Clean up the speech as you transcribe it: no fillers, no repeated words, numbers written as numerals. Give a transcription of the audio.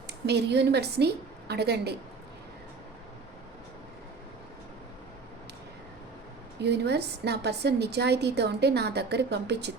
మీరు యూనివర్స్ని అడగండి, యూనివర్స్ నా పర్సన్ నిజాయితీతో ఉంటే నా దగ్గరికి పంపించు.